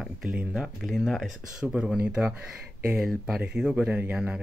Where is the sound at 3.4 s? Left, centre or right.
Centre.